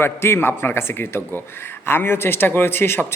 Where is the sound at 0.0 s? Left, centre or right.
Left.